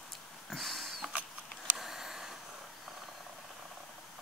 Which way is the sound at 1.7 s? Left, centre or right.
Centre.